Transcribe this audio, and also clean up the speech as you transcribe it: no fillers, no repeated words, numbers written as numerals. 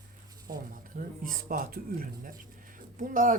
Olmadığının ispatı ürünler. Bunlar.